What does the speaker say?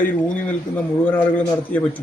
ഊന്നി നിൽക്കുന്ന മുഴുവൻ ആളുകളും നടത്തിയേ പറ്റൂ.